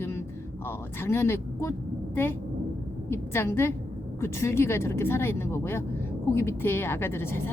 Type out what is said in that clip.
작년에 꽃대 잎장들 그 줄기가 저렇게 살아있는 거고요. 거기 밑에 아가들은 잘.